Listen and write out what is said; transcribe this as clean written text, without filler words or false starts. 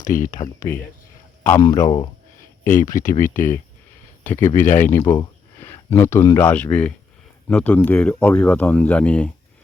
থাকবে। আমরাও এই পৃথিবীতে থেকে বিদায় নিব, নতুনরা আসবে, নতুনদের অভিবাদন জানিয়ে।